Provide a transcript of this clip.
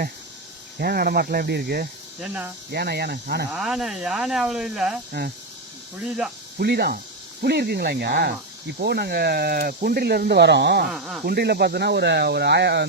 ஏன் நடமாட்டலாம் எப்படி இருக்கு? என்ன? யானை யானை ஆனை. யானை யானை அவ்வளோ இல்லை, புலிதான். புலிதான். புலி இருக்குங்களா இங்க? இப்போ நாங்க குன்றில இருந்து வரோம். குன்றில பார்த்தோன்னா ஒரு ஒரு ஆயா.